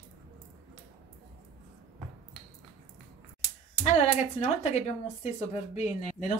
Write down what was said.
Allora ragazzi, una volta che abbiamo steso per bene le nostre